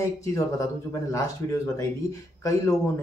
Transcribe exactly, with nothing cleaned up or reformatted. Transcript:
एक चीज़ और बता दूं, जो मैंने लास्ट वीडियोस बताई थी, कई लोगों ने।